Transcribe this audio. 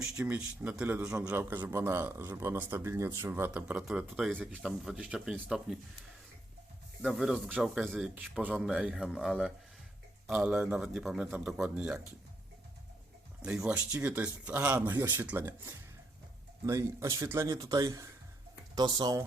Musicie mieć na tyle dużą grzałkę, żeby ona stabilnie utrzymywała temperaturę. Tutaj jest jakieś tam 25 stopni. Na wyrost grzałka jest jakiś porządny Eheim, ale nawet nie pamiętam dokładnie jaki. No i właściwie to jest. Aha, no i oświetlenie. No i oświetlenie tutaj to są.